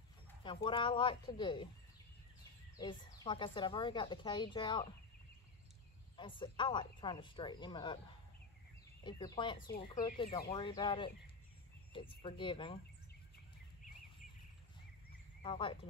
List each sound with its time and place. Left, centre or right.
0.4 s speech: centre
2.8 s speech: centre
6.1 s speech: centre
9.0 s speech: centre
15.4 s speech: centre